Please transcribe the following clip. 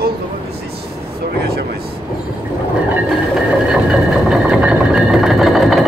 Oldu mu biz hiç sorun yaşamayız.